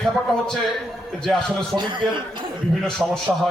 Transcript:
ব্যাপারটা হচ্ছে যে আসলে শ্রমিকদের বিভিন্ন সমস্যা হয়।